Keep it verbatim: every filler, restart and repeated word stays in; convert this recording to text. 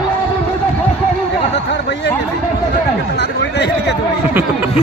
এবার তো থার্ড भैया।